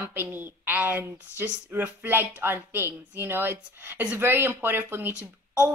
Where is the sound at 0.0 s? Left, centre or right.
Right.